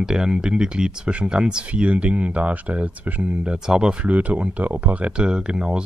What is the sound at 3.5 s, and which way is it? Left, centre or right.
Speech, centre.